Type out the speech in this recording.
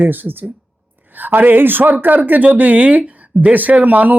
এসেছে। আর এই সরকারকে যদি দেশের মানুষ